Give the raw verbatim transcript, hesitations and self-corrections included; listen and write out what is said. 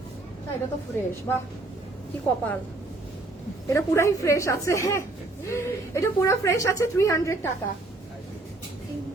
না, এটা তো ফ্রেশ। বাহ, কি কপাল! এটা পুরাই ফ্রেশ আছে, এটা পুরো ফ্রেশ আছে, থ্রি হান্ড্রেড টাকা।